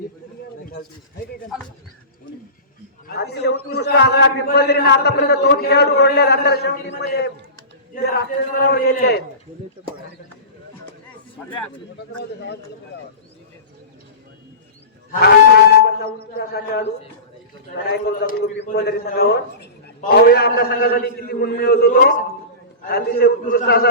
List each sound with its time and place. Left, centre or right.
0.6 s a sound: left
3.1 s a man's voice: left
11.4 s speech: centre
15.1 s a man's voice: left
17.9 s a man's voice: left